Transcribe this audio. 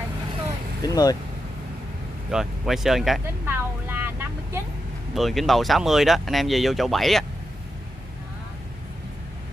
90. Rồi quay sơn cái. Kính bầu là 59. Bường kính bầu 60 đó, anh em về vô chậu 7 á.